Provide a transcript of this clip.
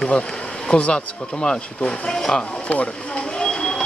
Kurwa, kozacko, to macie tu. A, fork.